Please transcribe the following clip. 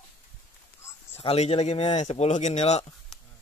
Sekali aja lagi, Mi, 10 gin ya lo.